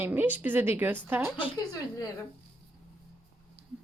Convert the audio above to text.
Neymiş? Bize de göster. Çok özür dilerim.